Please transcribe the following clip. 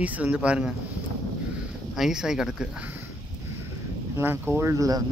Ice வந்து பாருங்கள், ice ஆகி கிடக்கு. எல்லாம் கோல்டில் வந்து.